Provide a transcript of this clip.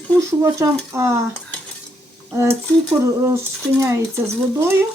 Розпушувачем, а цукор розчиняється з водою.